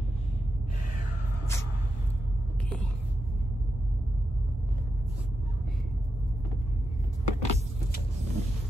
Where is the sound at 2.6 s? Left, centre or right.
Centre.